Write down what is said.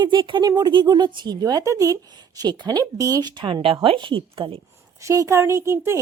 যেখানে মুরগিগুলো ছিল এতদিন সেখানে বেশ ঠান্ডা হয় শীতকালে, সেই কারণেই কিন্তু।